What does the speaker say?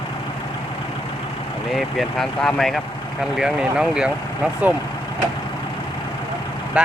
อันนี้เปลี่ยนฐานตาใหม่ครับคันเหลืองนี่น้องเหลืองน้องส้ม